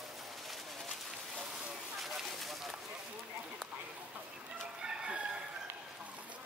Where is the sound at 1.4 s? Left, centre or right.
Centre.